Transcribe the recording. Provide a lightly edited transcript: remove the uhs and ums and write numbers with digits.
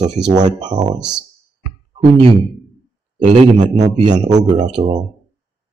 Of his white powers. Who knew? The lady might not be an ogre after all.